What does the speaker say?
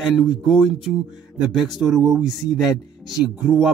And we go into the backstory where we see that she grew up.